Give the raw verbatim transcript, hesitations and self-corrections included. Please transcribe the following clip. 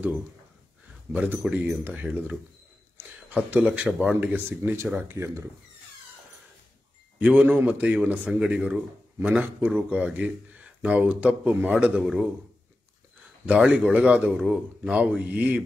ಬರೆದುಕೊಡಿ ಅಂತ ಹೇಳಿದರು. ಹತ್ತು ಲಕ್ಷ ಬಾಂಡಿಗೆ ಸಿಗ್ನೇಚರ್ ಹಾಕಿ ಅಂದರು. ಇವನು ಮತ್ತು ಇವನ ಸಂಗಡಿಗರು ಮನಃಪೂರ್ವಕವಾಗಿ ನಾವು ತಪ್ಪು ಮಾಡದವರು, ದಾಳಿಗೊಳಗಾದವರು, ನಾವು ಈ.